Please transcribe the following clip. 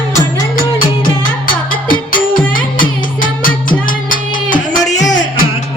மனங்குளிர பார்த்துக்குவேன் நேச மச்சானே. அம்மாடியே.